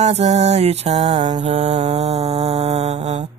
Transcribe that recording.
泽与长河。